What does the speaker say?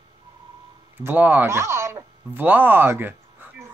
Vlog. Mom? Vlog.